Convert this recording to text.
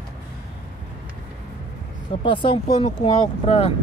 Só passar um pano com álcool pra